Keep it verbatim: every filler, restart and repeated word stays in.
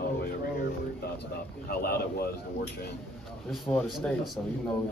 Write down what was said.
All the way over here, what are your thoughts about how loud it was, the war chant? It's Florida State, so you know.